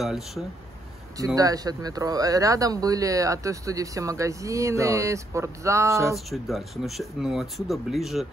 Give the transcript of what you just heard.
Дальше. Чуть дальше от метро. Рядом были от той студии все магазины, спортзал. Сейчас чуть дальше. Но отсюда ближе.